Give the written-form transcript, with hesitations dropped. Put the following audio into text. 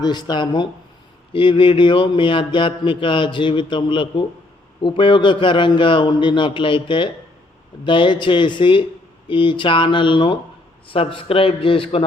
ప్రార్థిస్తాము. ఈ వీడియో మీ ఆధ్యాత్మిక జీవితములకు ఉపయోగకరంగా ఉండినట్లయితే దయచేసి ఈ ఛానల్ను సబ్స్క్రైబ్ చేసుకుని.